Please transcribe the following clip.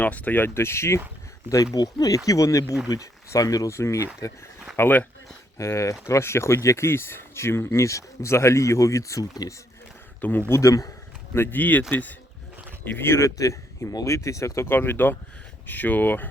Стоять дощі, дай Бог, ну, які вони будуть, самі розумієте. Але краще хоч якийсь, ніж взагалі його відсутність. Тому будемо надіятись і вірити, і молитись, як то кажуть, да, що.